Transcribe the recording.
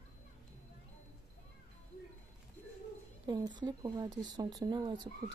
Then you flip over this one to know where to put.